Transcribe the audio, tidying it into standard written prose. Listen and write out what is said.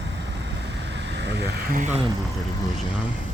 여기 한강의 물결이 보여지는.